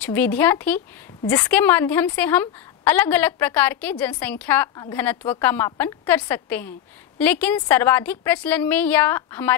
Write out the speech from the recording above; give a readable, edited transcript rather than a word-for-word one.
विधियां थी जिसके माध्यम से हम अलग अलग प्रकार के जनसंख्या घनत्व का मापन कर सकते हैं, लेकिन सर्वाधिक प्रचलन में या हमारे।